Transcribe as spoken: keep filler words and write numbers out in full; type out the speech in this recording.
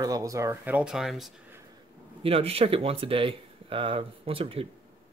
Levels are at all times. You know, just check it once a day, uh, once every two,